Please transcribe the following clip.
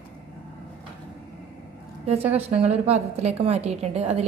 വെച്ച കഷ്ണങ്ങൾ ഒരു പാത്രത്തിലേക്ക് മാറ്റിയിട്ടുണ്ട്. അതിലേക്ക്